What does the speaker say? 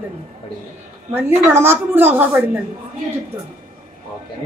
పడింది. మళ్ళీ రుణమాఫీ 3 సంవత్సరాలు పడిందండి. చెప్తాను. ఓకే.